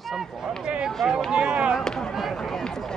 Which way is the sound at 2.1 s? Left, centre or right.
Centre.